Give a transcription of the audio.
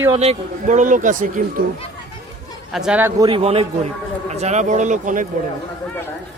অনেক বড় লোক আছে কিন্তু, আর যারা গরিব অনেক গরিব, আর যারা বড় লোক অনেক বড় লোক।